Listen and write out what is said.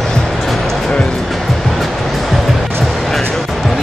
There you go.